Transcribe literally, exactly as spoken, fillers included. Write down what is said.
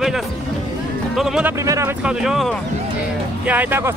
Vez assim. Todo mundo é a primeira vez com o jogo? E aí, tá gostando?